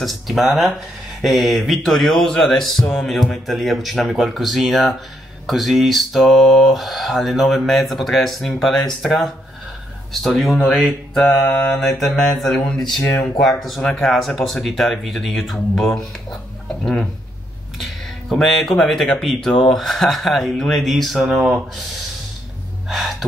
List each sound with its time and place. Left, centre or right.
0.0 s speech: centre
13.0 s speech: left
13.4 s speech: centre
22.8 s gasp: centre